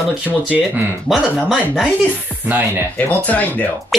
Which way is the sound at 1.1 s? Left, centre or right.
Centre.